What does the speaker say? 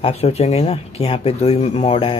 आप सोचेंगे ना कि यहाँ पे दो ही मोड आया।